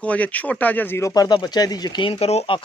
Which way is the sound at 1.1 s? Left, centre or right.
Left.